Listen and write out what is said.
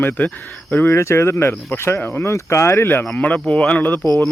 സമയത്ത് ഒരു വീഡിയോ ചെയ്തിട്ടുണ്ടായിരുന്നു. പക്ഷേ ഒന്നും കാര്യമില്ല, നമ്മുടെ പോകാനുള്ളത് പോകുന്നു.